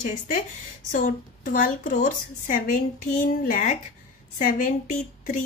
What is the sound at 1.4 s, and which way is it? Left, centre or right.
A woman's voice, left.